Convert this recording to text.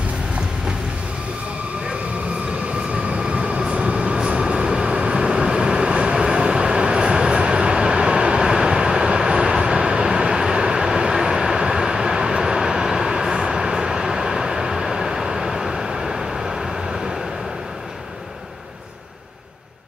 (no speech)